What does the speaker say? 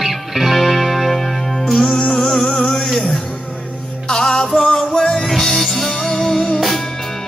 Ooh, yeah. I've always known.